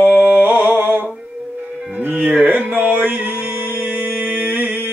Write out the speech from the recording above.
見えない。